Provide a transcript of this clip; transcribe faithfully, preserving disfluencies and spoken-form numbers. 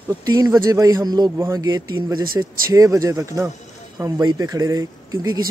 तो तीन बजे भाई हम लोग वहाँ गए, तीन बजे से छः बजे तक ना हम वहीं पे खड़े रहे, क्योंकि किसी।